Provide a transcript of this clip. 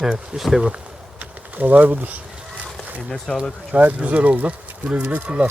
Evet, işte bu. Olay budur. Eline sağlık. Gayet güzel oldu. Güle güle kullan.